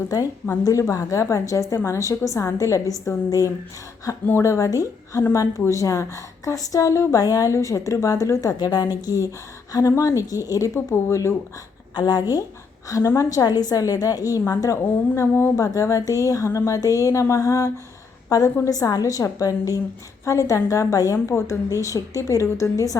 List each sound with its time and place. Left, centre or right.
0.1 s a woman's voice: left
8.5 s a woman's voice: left
11.9 s a woman's voice: left
12.9 s a woman's voice: left
13.4 s a woman's voice: left